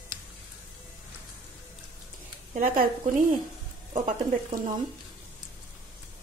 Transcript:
ఇలా కలుపుకుని ఓ పక్కన పెట్టుకుందాం.